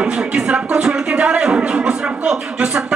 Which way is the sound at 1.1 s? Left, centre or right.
Right.